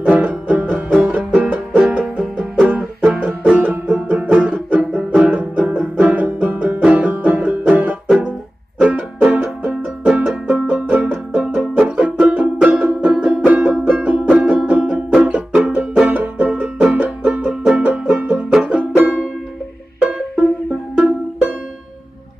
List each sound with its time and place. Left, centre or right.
0.1 s music: right
0.8 s music: centre
1.1 s music: right
3.8 s music: centre
5.6 s banjo: right
8.3 s music: right
11.3 s banjo: centre
11.9 s music: centre
17.5 s music: centre; by 19.2 s right
20.9 s music: right